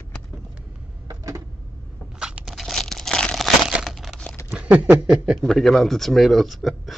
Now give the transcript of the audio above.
Breaking out the tomatoes.